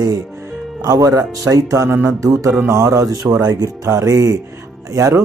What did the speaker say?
ಅವರ ಸೈತಾನನ ದೂತರನ್ನು ಆರಾಧಿಸುವರಾಗಿರ್ತಾರೆ. ಯಾರು?